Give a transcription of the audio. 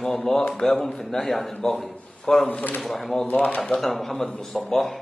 الله: باب في النهي عن البغي. قال المصنف رحمه الله: حدثنا محمد بن الصباح.